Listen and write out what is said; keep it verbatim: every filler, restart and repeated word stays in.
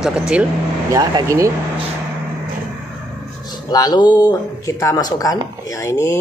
Kecil ya kayak gini. Lalu kita masukkan ya ini.